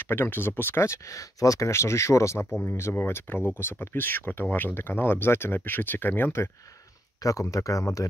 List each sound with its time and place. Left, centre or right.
0.0 s speech: left
0.8 s speech: left
1.7 s speech: left
2.6 s speech: left
7.2 s speech: left